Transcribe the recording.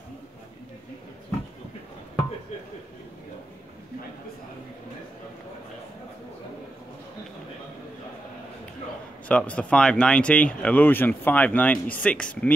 So that was the 590, Illusion 596.